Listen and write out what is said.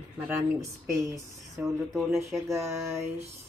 Maraming space. So, luto na siya, guys.